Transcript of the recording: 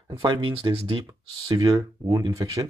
And 5 means there's deep, severe wound infection.